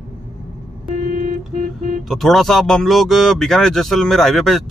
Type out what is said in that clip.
तो थोड़ा सा अब हम लोग बीकानेर जैसलमेर हाईवे पे